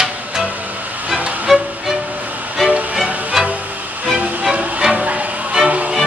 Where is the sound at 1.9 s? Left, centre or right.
Right.